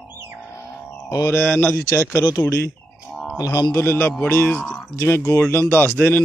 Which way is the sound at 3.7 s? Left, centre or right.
Left.